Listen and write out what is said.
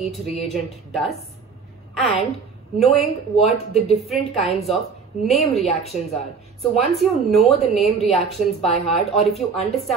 Each reagent does, and knowing what the different kinds of name reactions are. So once you know the name reactions by heart, or if you understand